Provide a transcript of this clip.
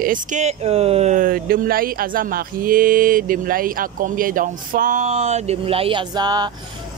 Est-ce que Demulai aza marié? Demulai a combien d'enfants? Demulai aza.